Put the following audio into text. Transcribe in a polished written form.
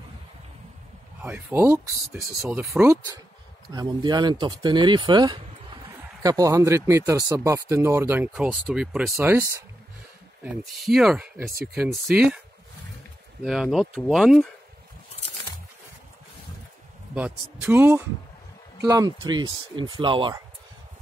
Hi folks, this is all the fruit. I'm on the island of Tenerife, a couple hundred meters above the northern coast to be precise. And here, as you can see, there are not one, but two plum trees in flower.